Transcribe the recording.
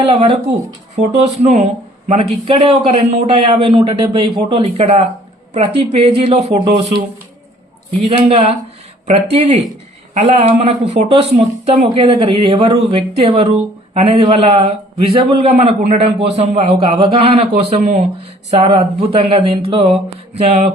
వరకు ఫొటోస్ను మనకి ఇక్కడే ఒక 250, 170 ఫోటోలు ఇక్కడ ప్రతి పేజీలో ఫొటోసు, ఈ విధంగా ప్రతిదీ అలా మనకు ఫొటోస్ మొత్తం ఒకే దగ్గర ఇది ఎవరు, వ్యక్తి ఎవరు అనేది వాళ్ళ విజిబుల్గా మనకు ఉండడం కోసం, ఒక అవగాహన కోసము సార్ అద్భుతంగా దీంట్లో.